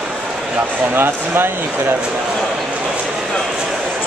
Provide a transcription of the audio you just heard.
まあこの集まりに比べると。